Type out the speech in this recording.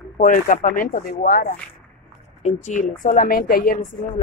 Por el campamento de Huara, en Chile. Solamente ayer recibimos.